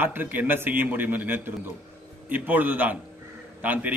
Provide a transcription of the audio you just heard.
நாட்டிற்கு என்ன செய்ய முடியும் என்று நினைத்திருந்தோம். இப்பொழுதுதான் தான்.